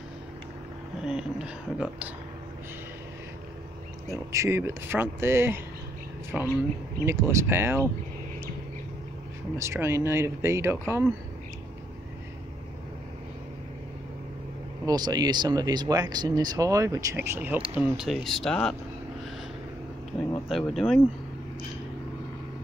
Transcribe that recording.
And we've got a little tube at the front there from Nicholas Powell from AustralianNativeBee.com. I've also used some of his wax in this hive, which actually helped them to start doing what they were doing.